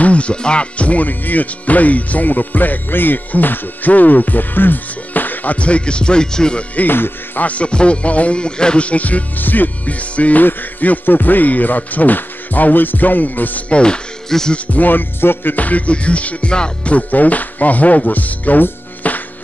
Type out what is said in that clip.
Bruiser, I 20-inch blades on a black Land Cruiser, drug abuser. I take it straight to the head. I support my own habits, so shouldn't shit be said. Infrared, I tote, always gonna smoke. This is one fucking nigga you should not provoke. My horoscope.